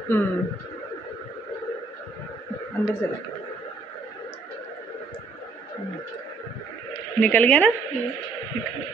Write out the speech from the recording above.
अंदर चला गया, निकल गया ना।